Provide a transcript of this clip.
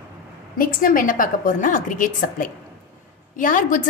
Next நம்ம என்ன பார்க்க போறோம்னா அக்ரிகேட் சப்ளை. யார் குட்ஸ்